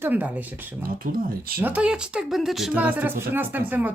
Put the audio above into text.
Tam dalej się trzyma. No tu dalej trzyma. No to ja ci tak będę trzymała teraz przy tylko tak następnym.